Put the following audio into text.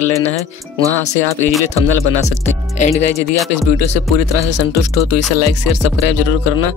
लेना है, वहाँ से आप इजीली थंबनेल बना सकते हैं। एंड गाइस, यदि आप इस वीडियो से पूरी तरह से संतुष्ट हो तो इसे like share subscribe जरूर करना।